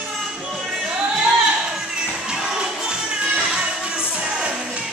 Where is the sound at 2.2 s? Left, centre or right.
Centre.